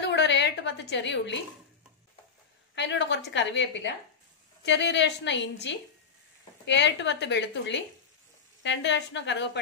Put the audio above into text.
കൂടെ ഒരു 7-10 ചെറിയ ഉള്ളി, അതിന്റെ കൂടെ കുറച്ച് കറിവേപ്പില, ചെറിയൊരു കഷ്ണം ഇഞ്ചി, 7-10 വെളുത്തുള്ളി, 2 കഷ്ണം കറുവപ്പട്ട.